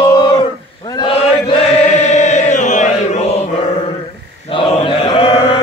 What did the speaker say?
Well, I played the Wild Rover, now never.